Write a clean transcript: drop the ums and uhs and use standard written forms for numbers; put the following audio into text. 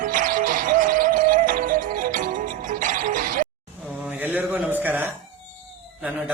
ಎಲ್ಲರಿಗೂ ನಮಸ್ಕಾರ. ನಾನು.